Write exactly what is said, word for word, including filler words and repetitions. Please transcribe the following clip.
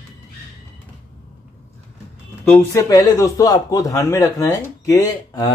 तो उससे पहले दोस्तों आपको ध्यान में रखना है कि।